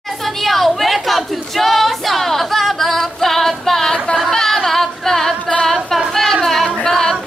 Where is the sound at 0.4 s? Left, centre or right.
Centre.